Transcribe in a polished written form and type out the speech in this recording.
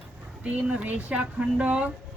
तीन रेषाखंड.